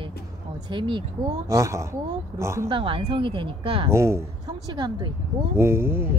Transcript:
재미있고 아하. 쉽고 그리고 아하. 금방 완성이 되니까 오. 성취감도 있고 오.